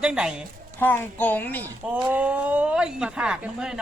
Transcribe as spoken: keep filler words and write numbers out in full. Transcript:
จังได ฮ่องกงนี่ โอ้ยอีผากมึงเลย.